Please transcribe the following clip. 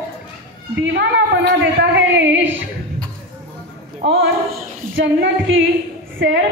दीवाना बना देता है ये इश्क और जन्नत की सैर।